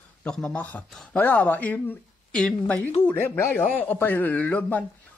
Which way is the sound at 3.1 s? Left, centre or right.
Left.